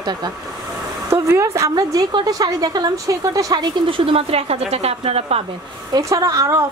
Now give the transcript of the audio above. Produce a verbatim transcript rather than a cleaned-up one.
টাকা। তো ভিউয়ার্স, আমরা যে কটা শাড়ি দেখালাম সেই কটা শাড়ি কিন্তু শুধুমাত্র এক হাজার টাকা আপনারা পাবেন। এছাড়া আরও।